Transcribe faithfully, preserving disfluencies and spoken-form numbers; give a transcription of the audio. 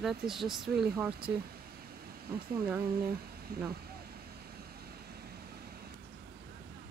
That is just really hard to... I think they're in there. No.